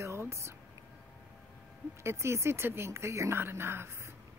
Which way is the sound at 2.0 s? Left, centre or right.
Right.